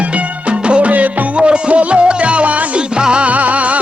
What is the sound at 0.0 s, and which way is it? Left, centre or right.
Music, right.